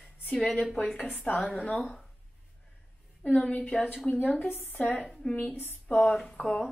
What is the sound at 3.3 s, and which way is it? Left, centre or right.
Speech, left.